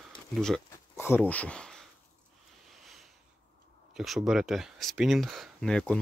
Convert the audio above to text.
Дуже хорошу. Якщо берете спінінг, не економте.